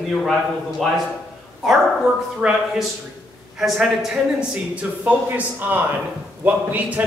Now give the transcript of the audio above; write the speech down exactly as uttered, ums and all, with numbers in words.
The arrival of the wise men. Artwork throughout history has had a tendency to focus on what we tend